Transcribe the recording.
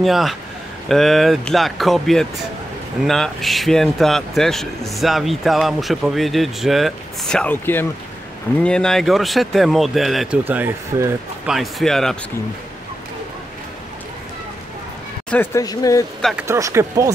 Dla kobiet na święta też zawitała. Muszę powiedzieć, że całkiem nie najgorsze te modele tutaj w państwie arabskim. Jesteśmy tak troszkę poza.